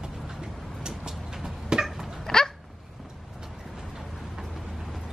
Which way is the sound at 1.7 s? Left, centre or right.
Centre.